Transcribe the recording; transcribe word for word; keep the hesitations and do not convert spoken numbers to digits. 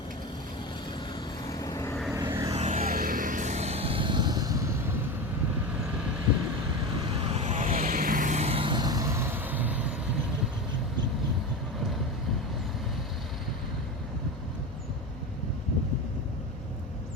(no speech)